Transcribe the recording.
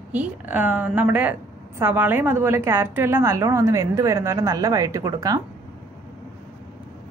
ഈ നമ്മുടെ സവാളയും അതുപോലെ ക്യാരറ്റും എല്ലാം നല്ലോണം ഒന്ന് വെന്ത് വരുന്നവരെ നല്ല വഴറ്റി കൊടുക്കാം.